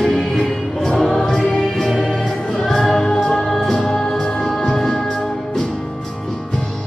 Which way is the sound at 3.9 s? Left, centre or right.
Centre.